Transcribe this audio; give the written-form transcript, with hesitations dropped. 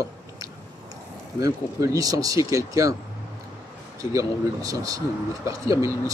De même qu'on peut licencier quelqu'un, c'est-à-dire on le licencie, on le laisse partir, mais il